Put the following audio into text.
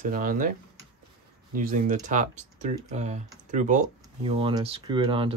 It on there. Using the top through bolt, you'll want to screw it onto